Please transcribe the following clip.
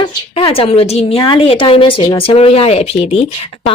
အဲ့ဒါကြောင့်မလို့ဒီမြားလေးအတိုင်းပဲဆိုရင်တော့ဆရာမတို့ရတဲ့အဖြေဒီအပေါ